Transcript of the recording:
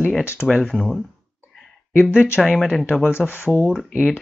At 12 noon. If they chime at intervals of 4, 8